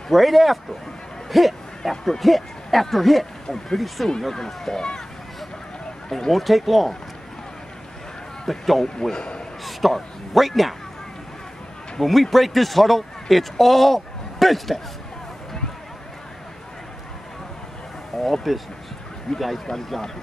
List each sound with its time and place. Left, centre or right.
0.1 s speech: centre
4.7 s speech: centre
6.0 s speech: centre
6.3 s speech: centre
8.5 s speech: centre
9.1 s a man's voice: left
9.7 s speech: centre
12.0 s a man's voice: centre
18.1 s speech: centre
19.6 s speech: centre